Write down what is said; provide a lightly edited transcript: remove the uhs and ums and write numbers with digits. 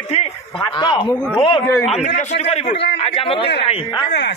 ଏଠି ଭାତ ଭୋଟ ଆମେ ନିଜେ କରିବୁ। ଆଜି ଆମର କିଛି ନାହିଁ।